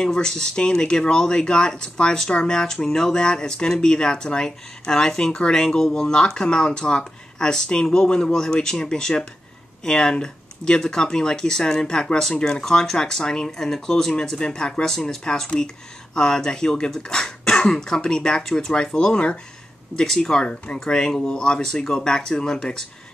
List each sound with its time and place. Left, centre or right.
0.0 s speech: centre